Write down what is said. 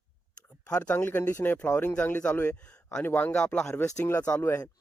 फार चांगली कंडिशन आहे, फ्लॉवरिंग चांगली चालू आहे आणि वांगा आपला हार्वेस्टिंगला चालू आहे.